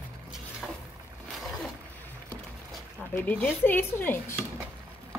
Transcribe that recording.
A Bíblia diz isso, gente.